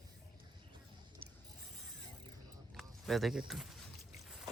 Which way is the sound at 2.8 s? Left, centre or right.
Centre.